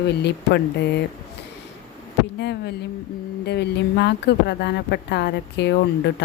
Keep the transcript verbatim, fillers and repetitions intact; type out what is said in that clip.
വല്യപ്പുണ്ട്. പിന്നെ വല്യ എന്റെ വല്യമ്മാക്ക് പ്രധാനപ്പെട്ട ആരൊക്കെയോ ഉണ്ട് കേട്ടോ.